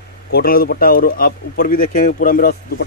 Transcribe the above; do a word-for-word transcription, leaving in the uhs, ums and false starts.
Cotton का दुपट्टा। और आप ऊपर भी देखेंगे पूरा मेरा दुपट्टा।